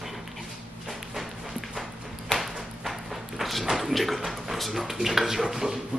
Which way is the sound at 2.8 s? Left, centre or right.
Centre.